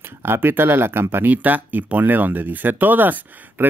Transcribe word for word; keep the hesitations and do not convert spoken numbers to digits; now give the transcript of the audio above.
Apriétale a la campanita y ponle donde dice todas.